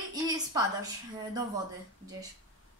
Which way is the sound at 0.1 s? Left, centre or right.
Centre.